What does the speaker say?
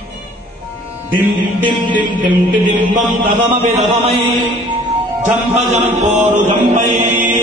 dim dim dim dim dim Bam దమపి దమై జంప జంపోరు జంపై.